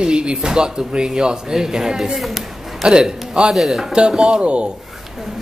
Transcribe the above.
We forgot to bring yours. You can have this. Ada? Oh, ada. Tomorrow.